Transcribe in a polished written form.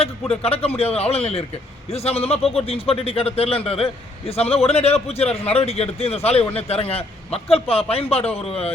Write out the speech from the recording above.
கடக்க முடியாத ஒரு அவல நிலை இருக்குது. இது சம்மந்தமாக போக்குவரத்து இன்ஸ்பெக்டர் கேட்ட தெரியலன்றாரு. இது சம்மந்தம் உடனடியாக புதுச்சேரி அரசு நடவடிக்கை எடுத்து இந்த சாலையை உடனே திறங்க. மக்கள் பயன்பாடு ஒரு